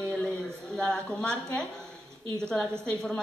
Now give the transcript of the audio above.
De la comarca i tota aquesta informació.